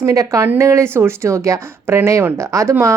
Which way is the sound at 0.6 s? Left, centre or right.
Right.